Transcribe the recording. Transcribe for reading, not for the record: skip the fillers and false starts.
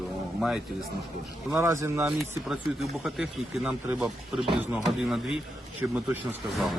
Має тілесне ушкодження. Наразі на місці працюють вибухотехніки, нам треба приблизно година-дві, щоб ми точно сказали.